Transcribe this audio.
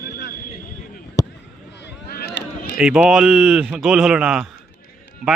এই বল গোল হলো না।